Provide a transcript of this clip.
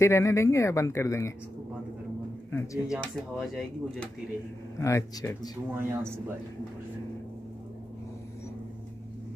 रहने देंगे या बंद कर देंगे? इसको बंद करूँगा। अच्छा, ये यहाँ से हवा जाएगी, वो जलती रहेगी। अच्छा अच्छा। धुआं यहाँ से बाहर ऊपर से।